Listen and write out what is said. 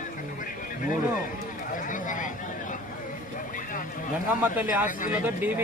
3. Gangamma తల్లి ఆశీస్సులతో డివి.